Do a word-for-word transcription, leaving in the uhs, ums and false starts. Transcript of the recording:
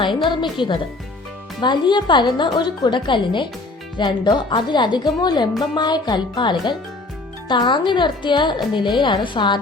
നിർമ്മിക്കുന്നത്. വലിയ പരന്ന ഒരു കുടക്കല്ലിനെ രണ്ടോ അതിലധികമോ ലംബമായ കൽപ്പാളികൾ താങ്ങി നിർത്തിയ നിലയിലാണ്.